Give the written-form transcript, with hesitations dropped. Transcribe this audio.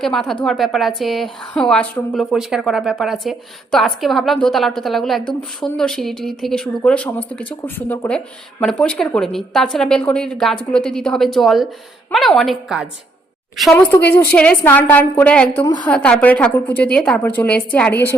মাথা ধোয়ার ব্যাপার আছে, ওয়াশরুমগুলো পরিষ্কার করার ব্যাপার আছে। তো আজকে ভাবলাম দোতলা টোতলাগুলো একদম সুন্দর সিঁড়ি টিড়ি থেকে শুরু করে সমস্ত কিছু খুব সুন্দর করে মানে পরিষ্কার করে নিই। তাছাড়া বেলকনির গাছগুলোতে দিতে হবে জল, মানে অনেক কাজ। সমস্ত কিছু সেরে স্নান টান করে একদম তারপরে ঠাকুর পুজো দিয়ে তারপর চলে এসেছি। আর এসে